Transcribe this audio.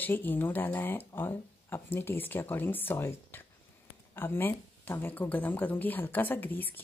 इनो डाला है और अपने टेस्ट के अकॉर्डिंग सॉल्ट। अब मैं तवे को गरम करूँगी, हल्का सा ग्रीस।